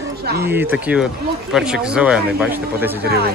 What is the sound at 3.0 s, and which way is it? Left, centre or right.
Speech, right.